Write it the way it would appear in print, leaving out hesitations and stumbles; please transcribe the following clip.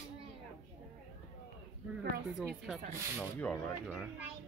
Look at that big old Captain. No, you're all right. You're all right.